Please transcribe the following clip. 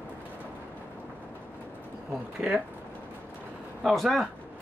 Okay. How's that?